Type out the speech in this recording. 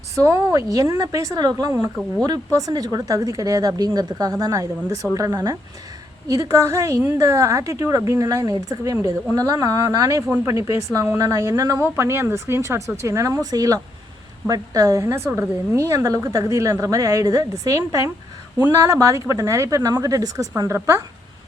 So என்ன பேசுகிற அளவுக்குலாம் உனக்கு 1% கூட தகுதி கிடையாது அப்படிங்கிறதுக்காக தான் நான் இதை வந்து சொல்கிறேன். நான் இதுக்காக இந்த ஆட்டிடியூட் அப்படின்னுலாம் என்னை எடுத்துக்கவே முடியாது. உன்னெல்லாம் நானே ஃபோன் பண்ணி பேசலாம், உன்னை நான் என்னென்னமோ பண்ணி அந்த ஸ்க்ரீன்ஷாட்ஸ் வச்சு என்னென்னமோ செய்யலாம். பட் என்ன சொல்கிறது, நீ அந்த அளவுக்கு தகுதி இல்லைன்ற மாதிரி ஆகிடுது. At the same time உன்னால் பாதிக்கப்பட்ட நிறைய பேர் நம்மக்கிட்ட டிஸ்கஸ் பண்ணுறப்ப.